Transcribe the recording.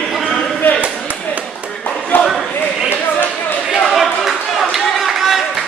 Turn your face. Go.